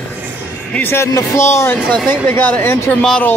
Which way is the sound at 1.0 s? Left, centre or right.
Left.